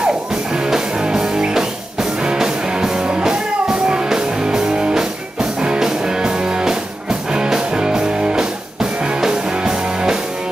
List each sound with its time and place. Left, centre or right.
0.0 s music: centre